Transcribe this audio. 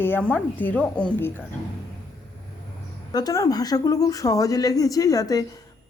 এ আমার দৃঢ় অঙ্গীকার। রচনার ভাষাগুলো খুব সহজে লিখেছি যাতে।